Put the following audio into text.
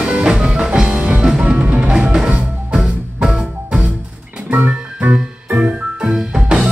(no speech)